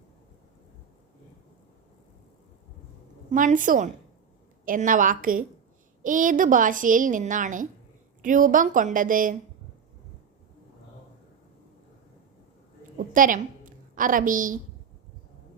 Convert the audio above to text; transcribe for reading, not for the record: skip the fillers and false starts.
Monsoon എന്ന വാക്ക് ഏത് ഭാഷയിൽ നിന്നാണ് രൂപം കൊണ്ടത്? ഉത്തരം അറബി.